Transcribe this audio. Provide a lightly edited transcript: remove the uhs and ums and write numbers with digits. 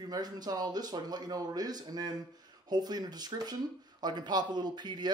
Measurements on all this so I can let you know what it is, and then hopefully in the description I can pop a little PDF.